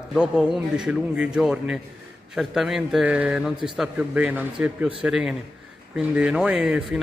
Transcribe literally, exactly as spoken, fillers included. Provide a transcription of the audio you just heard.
Dopo undici lunghi giorni certamente non si sta più bene, non si è più sereni, quindi noi fino